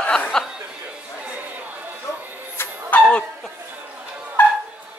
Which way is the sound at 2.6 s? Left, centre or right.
Left.